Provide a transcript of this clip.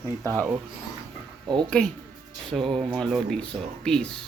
May tao. Okay. So mga lodi, so peace.